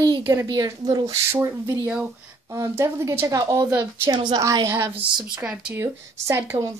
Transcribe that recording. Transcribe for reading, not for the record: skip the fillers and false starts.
Gonna be a little short video. Definitely go check out all the channels that I have subscribed to. Sadko.